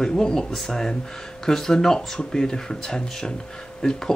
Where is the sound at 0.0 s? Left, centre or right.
Centre.